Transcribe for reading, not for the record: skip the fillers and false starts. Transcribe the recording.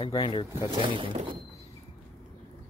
That grinder cuts anything.